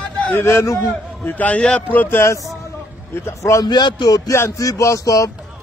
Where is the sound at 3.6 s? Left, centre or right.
Left.